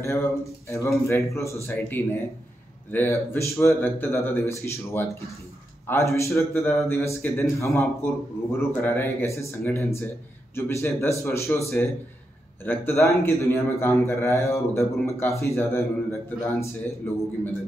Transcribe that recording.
एवं red cross society ने विश्व रक्तदाता दिवस की शुरुआत की थी। आज विश्व रक्तदाता दिवस के दिन हम आपको रूबरू करा रहे हैं एक ऐसे संगठन से जो पिछले 10 वर्षों से रक्तदान की दुनिया में काम कर रहा है और उदयपुर में काफ़ी ज़्यादा इन्होंने रक्तदान से लोगों की मदद।